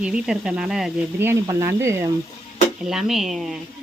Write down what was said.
வீட்டில் இருக்கிறனால பிரியாணி பண்ணலான்னு எல்லாமே.